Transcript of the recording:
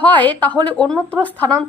হয় তাহলে অন্যত্র স্থানান্তর।